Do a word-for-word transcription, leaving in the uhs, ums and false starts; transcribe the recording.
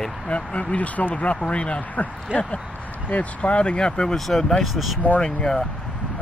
Uh, we just felt a drop of rain out here. Yeah. It's clouding up. It was uh, nice this morning. Uh,